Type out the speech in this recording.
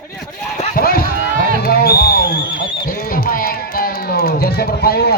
Jersey number 5.